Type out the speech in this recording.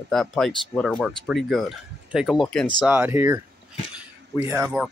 But that pipe splitter works pretty good. Take a look inside here. We have our